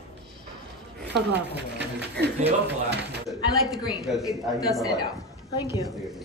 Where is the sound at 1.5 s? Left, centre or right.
Right.